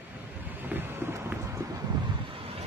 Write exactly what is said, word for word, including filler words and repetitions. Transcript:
(no speech)